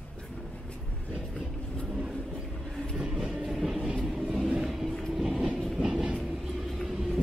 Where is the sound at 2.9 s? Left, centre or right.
Right.